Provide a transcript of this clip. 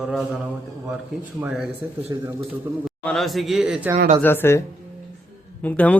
আজান আর কি সময় হয়ে গেছে, তো সেই জন্য গোসল করবো। মানে হয়েছে কি, এই চাঙাটা যে আছে মুখ।